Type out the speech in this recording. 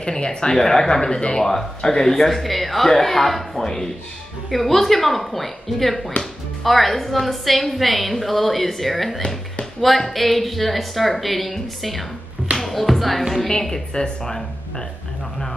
Couldn't get, so I couldn't Yeah, that got moved a remember the date. lot. Okay, you guys get half a point each. Okay, we'll just give Mom a point. You get a point. All right, this is on the same vein, but a little easier, I think. What age did I start dating Sam? How old was I? I think it's this one, but I don't know.